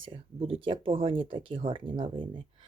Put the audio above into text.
Будуть як погані, так і гарні новини.